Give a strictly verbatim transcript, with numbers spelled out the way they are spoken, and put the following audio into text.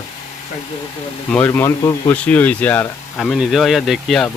ময়ূর মন খুব খুশি হয়েছে, আর আমি নিজেও ইয়া দেখিয়া।